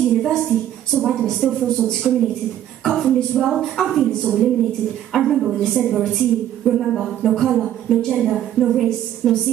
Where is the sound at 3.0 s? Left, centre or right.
Centre.